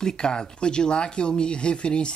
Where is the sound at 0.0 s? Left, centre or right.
Centre.